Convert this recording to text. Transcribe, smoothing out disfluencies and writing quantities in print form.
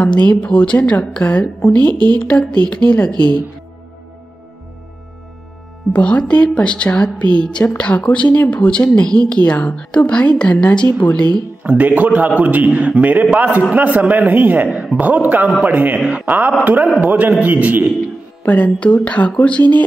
सामने भोजन रखकर उन्हें एकटक देखने लगे। बहुत देर पश्चात भी जब ठाकुर जी ने भोजन नहीं किया तो भाई धन्ना जी बोले, देखो ठाकुर जी, मेरे पास इतना समय नहीं है, बहुत काम पड़े हैं, आप तुरंत भोजन कीजिए। परंतु ठाकुर जी ने